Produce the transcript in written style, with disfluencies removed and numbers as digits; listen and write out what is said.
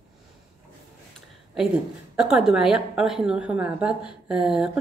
أيضا اقعدوا معايا راح نروحوا مع بعض.